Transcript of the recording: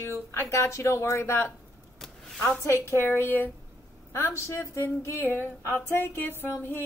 You. I got you. Don't worry about. I'll take care of you. I'm shifting gear. I'll take it from here.